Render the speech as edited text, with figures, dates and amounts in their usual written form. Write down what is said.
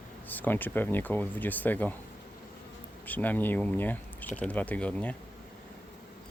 Skończy pewnie koło 20. Przynajmniej u mnie. Jeszcze te 2 tygodnie.